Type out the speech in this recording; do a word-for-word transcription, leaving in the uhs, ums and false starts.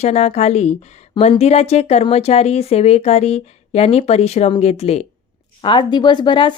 मार्गदर्शनाखाली मंदिराचे कर्मचारी, सेवेकरी यांनी परिश्रम घेतले. आज दिवसभरात.